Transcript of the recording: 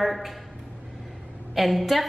And definitely.